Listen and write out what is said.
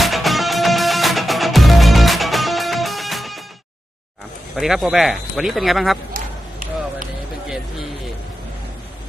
สวัสดีครับโปรแบร์วันนี้เป็นไงบ้างครับ ก็วันนี้เป็นเกมที่